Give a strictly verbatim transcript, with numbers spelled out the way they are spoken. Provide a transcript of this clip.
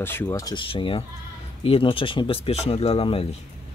Siła czyszczenia i jednocześnie bezpieczna dla lameli.